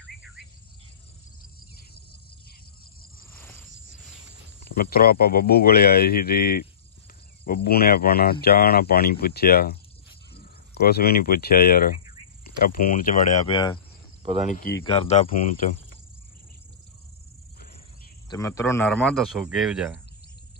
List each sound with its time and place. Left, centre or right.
4.7 s speech: left
18.3 s speech: centre